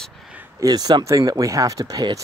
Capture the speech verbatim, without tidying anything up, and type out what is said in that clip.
is something that we have to pay attention.